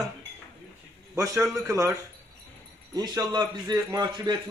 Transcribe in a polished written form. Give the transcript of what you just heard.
Başarılı kılar. İnşallah bizi mahcup etmez.